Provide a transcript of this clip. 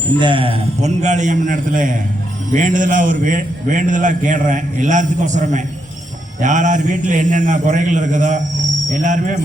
இந்த பொன்காளியம்மன் இடத்துல வேண்டுதலாக கேடுறேன். எல்லாத்துக்கும் அவசரமே யார் யார் வீட்டில் என்னென்ன குறைகள் இருக்குதோ எல்லாருமே.